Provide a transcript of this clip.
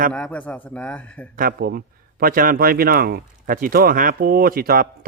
ครับ นาเพื่อศาสนา ครับผม เพราะฉะนั้นพ่อแม่พี่น้องกสิโทรหาปู่สิสอบ